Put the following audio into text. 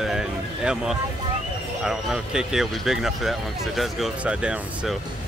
And Emma. I don't know if KK will be big enough for that one because it does go upside down. So.